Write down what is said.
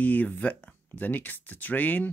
The next train.